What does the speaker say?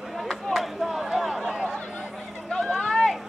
Go wide!